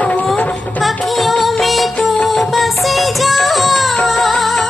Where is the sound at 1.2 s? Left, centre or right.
Centre.